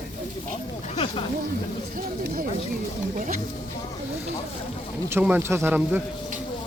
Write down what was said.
사람들 다 여기 온 거야? 엄청 많죠, 사람들.